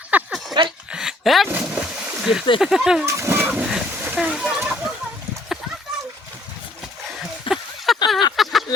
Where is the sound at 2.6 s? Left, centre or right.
Centre.